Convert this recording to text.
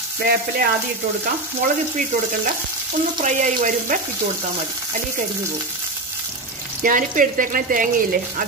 വേപ്പില ആദ്യം ഇട്ട് കൊടുക്കാം. മുളക് ഇപ്പം ഇട്ട് കൊടുക്കണ്ട, ഒന്ന് ഫ്രൈ ആയി വരുമ്പോൾ ഇട്ട് കൊടുത്താൽ മതി, അല്ലെങ്കിൽ കരിഞ്ഞു പോകും. ഞാനിപ്പോൾ എടുത്തേക്കണ തേങ്ങയില്ലേ,